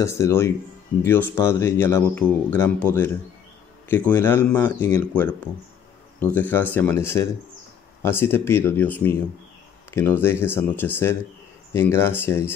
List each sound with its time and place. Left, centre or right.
0.0 s speech: centre